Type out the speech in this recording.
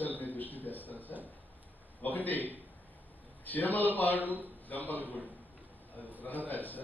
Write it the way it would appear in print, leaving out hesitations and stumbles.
మీ దృష్టికి తెస్తాను సార్. ఒకటి చీమలపాడు గంపలగూడెం, అది ఒక రహదారి సార్.